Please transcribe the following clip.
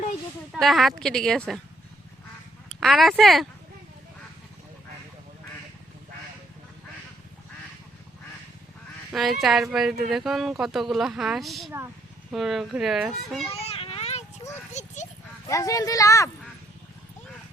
তার হাত কেটে গেছে। আর আছে? এই চারপাশে দেখুন কতগুলো হাঁস ঘুরে ঘুরে বেড়াচ্ছে।